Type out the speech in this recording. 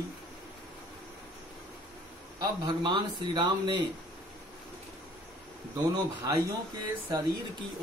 अब भगवान श्री राम ने दोनों भाइयों के शरीर की।